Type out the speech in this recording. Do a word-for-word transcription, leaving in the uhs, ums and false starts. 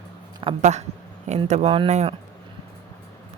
అబ్బా, ఎంత బాగున్నాయో.